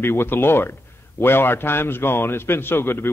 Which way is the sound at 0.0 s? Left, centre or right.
Left.